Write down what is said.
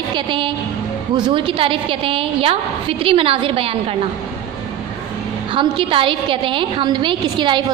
कहते हैं, हुजूर की तारीफ़ कहते हैं या फ़ितरी मनाजिर बयान करना। हम्द की तारीफ़ कहते हैं, हम्द में किसकी तारीफ़?